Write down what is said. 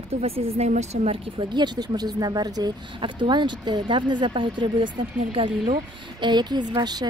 Tu Was jest ze znajomością marki Fueguia, czy ktoś może zna bardziej aktualne, czy te dawne zapachy, które były dostępne w Galilu. Jakie jest Wasze